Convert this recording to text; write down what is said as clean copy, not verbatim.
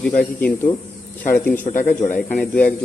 পাখি কিন্তু 350 টাকা জোড়া। এখানে দু এক।